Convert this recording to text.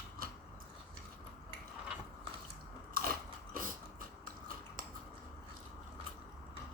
(no speech)